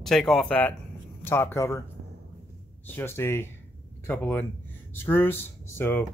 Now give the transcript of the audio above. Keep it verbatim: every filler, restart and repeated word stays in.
Take off that top cover. It's just a couple of screws, so.